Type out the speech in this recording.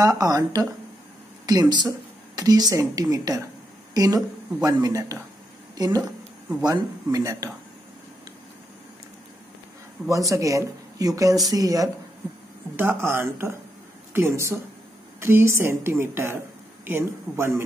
Ant climbs 3 centimeter in 1 minute. In 1 minute. Once again, you can see here the ant climbs 3 centimeter in 1 minute.